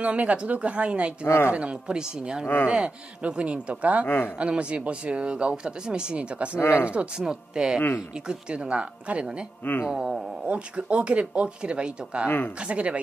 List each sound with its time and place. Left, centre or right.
0.0 s speech: right
1.2 s speech: left
1.5 s speech: right
2.4 s speech: left
2.7 s speech: right
4.0 s speech: left
4.4 s speech: right
6.6 s speech: left
7.2 s speech: centre
9.8 s speech: centre
10.4 s speech: right